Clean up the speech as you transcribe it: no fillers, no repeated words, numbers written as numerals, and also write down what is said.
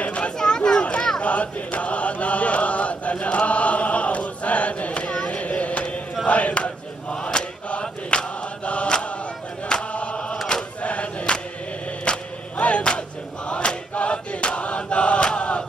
مجمع قاتلاں دا تنہا حسین ہے۔ ہائے مجمع قاتلاں دا تنہا حسین ہے۔ ہائے مجمع قاتلاں دا۔